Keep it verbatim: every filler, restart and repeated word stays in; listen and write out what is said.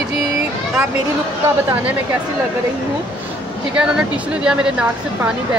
जी आप मेरी लुक का बताना है मैं कैसी लग रही हूँ, ठीक है। उन्होंने टिश्यू नहीं दिया, मेरे नाक से पानी बह।